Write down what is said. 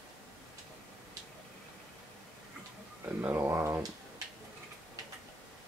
That metal out.